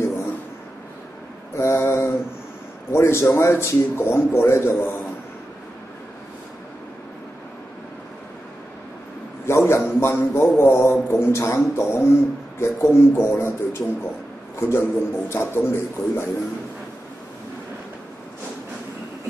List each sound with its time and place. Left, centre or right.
1.6 s mantra: left
2.9 s a man's voice: left
9.5 s a sound: left
10.6 s a man's voice: left